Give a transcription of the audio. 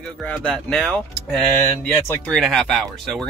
Go grab that now. And yeah, it's like 3.5 hours. So we're